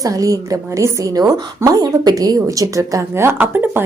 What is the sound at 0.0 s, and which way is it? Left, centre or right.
A woman's voice, right.